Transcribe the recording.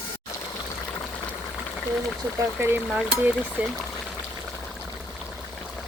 তো হচ্ছে তরকারি মাছ দিয়ে দিচ্ছে।